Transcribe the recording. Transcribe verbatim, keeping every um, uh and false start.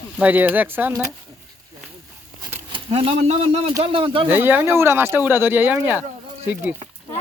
বাইরে আছে এক সান না। হ্যাঁ, নামান নামান নামান, জাল নামান, জাল। এই আমি উড়া মাছটা উড়া ধরি, এই আমি না শিগগির।